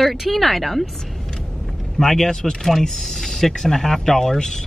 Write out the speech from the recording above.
13 items. My guess was $26.50.